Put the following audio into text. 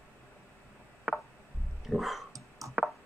Oof.